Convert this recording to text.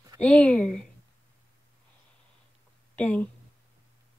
There. Bang.